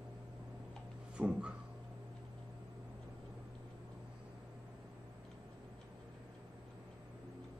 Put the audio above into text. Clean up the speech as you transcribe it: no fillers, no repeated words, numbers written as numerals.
Funk.